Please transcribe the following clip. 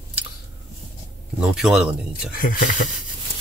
너무 피곤하다 근데 진짜.